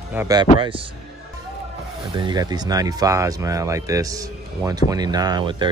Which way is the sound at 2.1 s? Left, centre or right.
Centre.